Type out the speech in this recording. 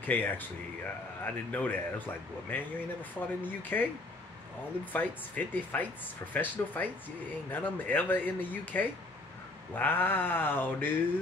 UK, actually. I didn't know that. I was like, well, man, you ain't never fought in the UK? All them fights, 50 fights, professional fights, you ain't none of them ever in the UK? Wow, dude.